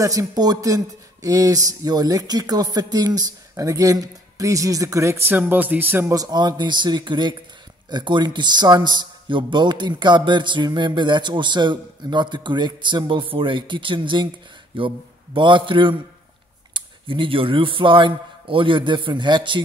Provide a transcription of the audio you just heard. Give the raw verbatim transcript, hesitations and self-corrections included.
That's important is your electrical fittings, and again, please use the correct symbols. These symbols aren't necessarily correct according to SANS. Your built-in cupboards, remember that's also not the correct symbol for a kitchen sink. Your bathroom, you need your roof line, all your different hatching.